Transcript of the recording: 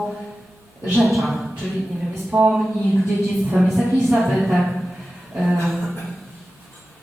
Rzeczach, czyli nie wiem, jest pomnik dziedzictwem, jest jakiś zabytek.